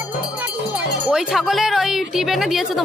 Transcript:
ওই ছাগলের ওই টিপ এনে দিয়েছে তো।